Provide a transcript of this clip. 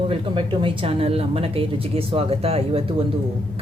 Welcome back to my channel. ಅಮ್ಮನ ಕೈ ರುಚಿಗೆ ಸ್ವಾಗತ. ಇವತ್ತು ಒಂದು